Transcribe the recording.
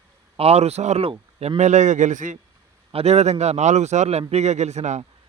6 సార్లు ఎమ్మెల్యేగా గెలిచి, అదేవిధంగా 4 సార్లు ఎంపీగా గెలిచిన.